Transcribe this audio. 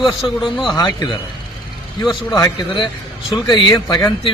ವರ್ಷ ಕೂಡ ಹಾಕಿದ್ದಾರೆ. ಈ ವರ್ಷ ಕೂಡ ಹಾಕಿದರೆ ಶುಲ್ಕ ಏನು ತಗಂತೀವಿ.